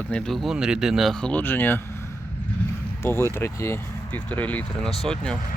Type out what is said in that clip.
Двигун, рідинне охолодження, по витраті 1,5 літри на сотню.